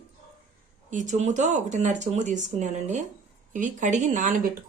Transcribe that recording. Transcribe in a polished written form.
ఈ చెమ్ముతో 1.5 చెమ్ము తీసుకున్నానండి. ఇవి కడిగి నానబెట్టుకో.